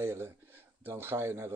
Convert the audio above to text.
Dan ga je naar